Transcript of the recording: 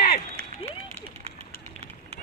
Берите.